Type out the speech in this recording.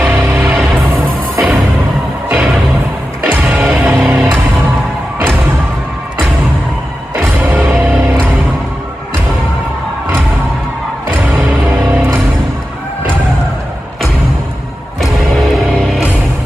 (no speech)